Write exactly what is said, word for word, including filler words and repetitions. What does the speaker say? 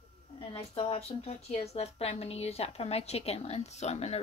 And I still have some tortillas left, but I'm gonna use that for my chicken ones. So I'm gonna